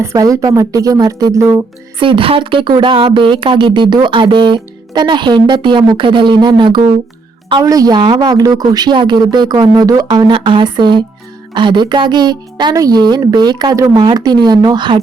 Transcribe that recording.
ಸ್ವಲ್ಪ ಮಟ್ಟಿಗೆ ಮರ್ತಿದ್ಲು. ಸಿದ್ಧಾರ್ಥ್ಗೆ ಕೂಡ ಬೇಕಾಗಿದ್ದಿದ್ದು ಅದೇ, ತನ್ನ ಹೆಂಡತಿಯ ಮುಖದಲ್ಲಿನ ನಗು. ಅವಳು ಯಾವಾಗ್ಲೂ ಖುಷಿಯಾಗಿರ್ಬೇಕು ಅನ್ನೋದು ಅವನ ಆಸೆ. ಅದಕ್ಕಾಗಿ ನಾನು ಏನ್ ಬೇಕಾದ್ರೂ ಮಾಡ್ತೀನಿ ಅನ್ನೋ ಹಠ.